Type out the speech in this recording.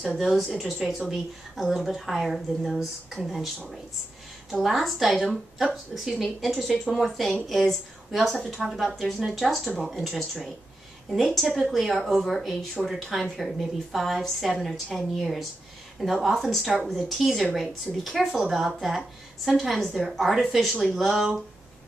So those interest rates will be a little bit higher than those conventional rates. The last item, oops, excuse me, interest rates, one more thing is we also have to talk about there's an adjustable interest rate. And they typically are over a shorter time period, maybe 5, 7, or 10 years. And they'll often start with a teaser rate, so be careful about that. Sometimes they're artificially low.